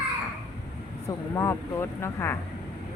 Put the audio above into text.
ส่งมอบรถเนาะค่ะ